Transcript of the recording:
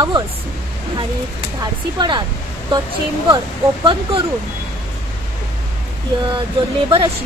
Hours आनी धाडसीपणान तो chamber open करून जो लेबर आशिल्लो.